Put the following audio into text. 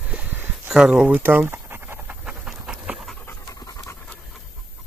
Коровы там.